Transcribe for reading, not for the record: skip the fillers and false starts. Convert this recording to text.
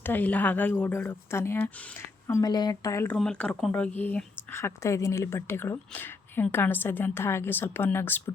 ಇಲ್ಲ, ಹಾಗಾಗಿ ಓಡೋಡಿ ಹೋಗ್ತಾನೆ. ಆಮೇಲೆ ಟ್ರಯಲ್ ರೂಮಲ್ಲಿ ಕರ್ಕೊಂಡೋಗಿ ಹಾಕ್ತಾಯಿದ್ದೀನಿ ಇಲ್ಲಿ ಬಟ್ಟೆಗಳು ಹೆಂಗೆ ಕಾಣಿಸ್ತಾ ಇದೆ ಅಂತ. ಹಾಗೆ ಸ್ವಲ್ಪ ನಗಿಸ್ಬಿಟ್ಟು.